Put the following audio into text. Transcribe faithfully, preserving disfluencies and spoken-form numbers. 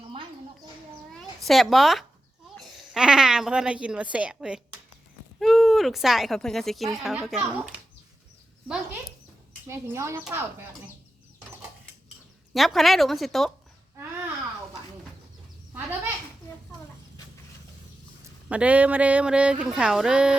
แซ่บบ่ ฮ่าบ่ทันได้กินบ่แซ่บเลย อู้ลูกชายเขาเพิ่นก็สิกินข้าวกับแกงหน่อไม้ เบิ่งกิ๊แม่ถึงย่อยับเข้าแบบนี้ ยับข้างในดูมันสิตก อ้าวบัดนี้ มาเด้อแม่ มาเด้อมาเด้อมาเด้อกินข้าวเด้อ